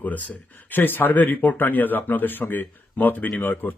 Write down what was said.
করেছে। সেই সার্ভে রিপোর্টটা নিয়ে আজ আপনাদের সঙ্গে মত বিনিময় করতে।